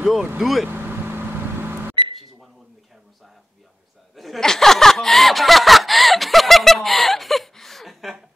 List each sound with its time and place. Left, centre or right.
0.4 s speech: centre
0.7 s vehicle: right
4.1 s chuckle: centre
4.4 s snicker: centre